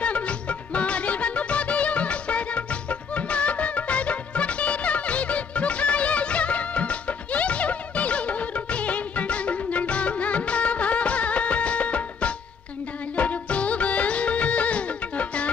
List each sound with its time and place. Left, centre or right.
0.0 s music: left